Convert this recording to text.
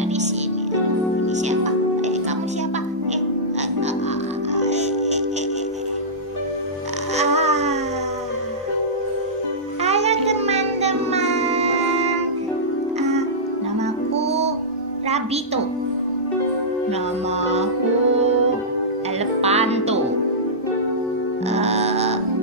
Di sini. Aduh, ini siapa? Kamu siapa? Halo teman-teman. Namaku Rabito. Namaku Elepanto.